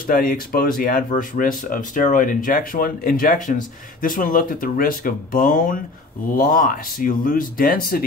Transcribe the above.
Study exposed the adverse risks of steroid injections. This one looked at the risk of bone loss. You lose density.